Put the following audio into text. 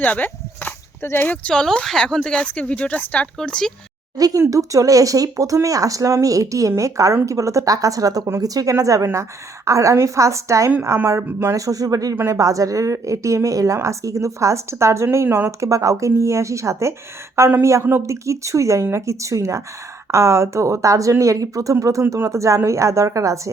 যাবে। তো যাই হোক, চলো এখন থেকে আজকে ভিডিওটা স্টার্ট করছি। কিন্তু চলে এসেই প্রথমে আসলাম আমি এটিএমে, কারণ কি বলতো, টাকা ছাড়া তো কোনো কিছুই কেনা যাবে না। আর আমি ফার্স্ট টাইম আমার মানে শ্বশুরবাড়ির মানে বাজারের এটিএমে এলাম আজকে কিন্তু ফার্স্ট, তার জন্যই ননদকে বা কাউকে নিয়ে আসি সাথে, কারণ আমি এখনও অবধি কিচ্ছুই জানি না, কিচ্ছুই না। তো তার জন্যই আর কি প্রথম প্রথম তোমরা তো জানোই আর দরকার আছে।